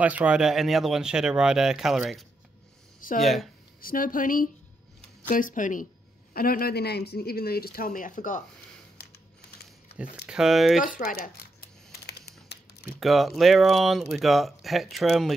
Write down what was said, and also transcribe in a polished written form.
Ice Rider, and the other one Shadow Rider Calyrex. So, yeah. Snow Pony, Ghost Pony. I don't know their names, even though you just told me, I forgot. There's the code. Ghost Rider. We've got Lairon, we've got Hattrem, we